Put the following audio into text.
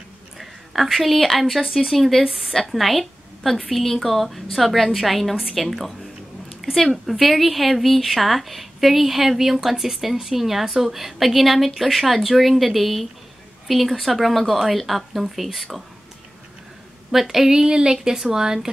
Actually, I'm just using this at night pag feeling ko sobrang dry ng skin ko. Kasi very heavy siya. Very heavy yung consistency niya. So, pag ginamit ko siya during the day, feeling ko sobrang mag-oil up ng face ko. But I really like this one.